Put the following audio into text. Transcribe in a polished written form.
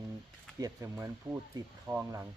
เปรียบเสมือนผู้ติดทองหลัง